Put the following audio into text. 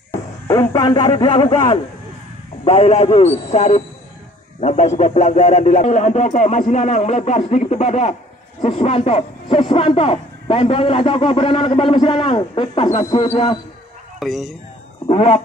Umpan tadi dilakukan. Kembali lagi Sarip. Nambah sebuah pelanggaran dilakukan oleh Handoko. Masih Nanang melebar sedikit kepada Siswanto. Siswanto. Tembak oleh Joko berenang kembali masih Nanang. Bebas maksudnya. Dua.